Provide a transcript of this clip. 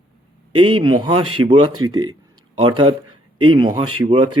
এই মহাশিবরাত্রিতে, অর্থাৎ এই মহাশিবরাত্রির।